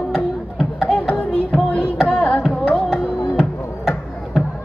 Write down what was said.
E huli hoʻi kākou.